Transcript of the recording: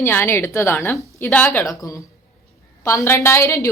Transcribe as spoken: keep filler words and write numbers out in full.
ഞാൻ എടുത്തതാണ്. ഇതാ കിടക്കുന്നു, പന്ത്രണ്ടായിരം രൂപ.